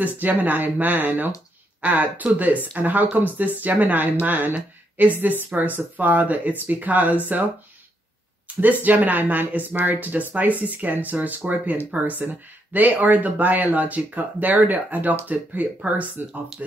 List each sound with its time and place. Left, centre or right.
0.0 s speech: right
8.5 s a sound: right
8.8 s speech: right